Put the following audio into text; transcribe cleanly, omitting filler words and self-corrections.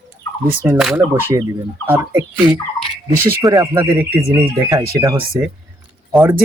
বিসমিল্লাহ বলে বসিয়ে দিবেন। আর একটি বিশেষ করে আপনাদের একটি জিনিস দেখাই, সেটা হচ্ছে।